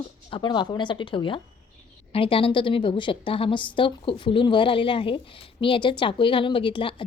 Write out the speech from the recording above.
आपण वाफवण्यासाठी ठेवूया. आणि त्यानंतर तुम्ही बघू शकता हा मस्त फुलून वर आलेला आहे. मी याच्यात चाकूही घालून बघितला.